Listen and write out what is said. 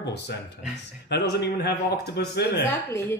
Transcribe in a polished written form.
Sentence. That doesn't even have octopus in it. Exactly.